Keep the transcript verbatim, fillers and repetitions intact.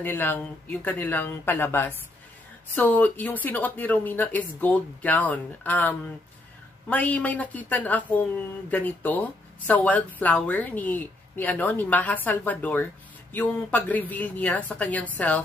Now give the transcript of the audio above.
Kanilang, yung kanilang palabas. So, yung sinuot ni Romina is gold gown. Um, may, may nakita na akong ganito sa Wildflower ni, ni ano, ni Maja Salvador, yung pag-reveal niya sa kanyang self.